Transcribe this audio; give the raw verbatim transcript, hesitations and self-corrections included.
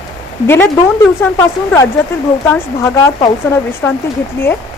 गेल्या दोन दिवसांपासून राज्यातील बहुतांश भागात पावसानं विश्रांती घेतली आहे.